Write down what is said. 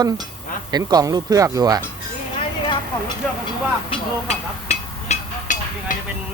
เห็นกล่องรูปเทือกอยู่อ่ะ นี่ไงนี่ครับของเชือกก็คือว่าขึ้นโครงก่อนครับ นี่ไงจะเป็น